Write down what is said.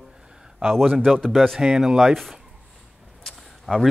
I wasn't dealt the best hand in life. I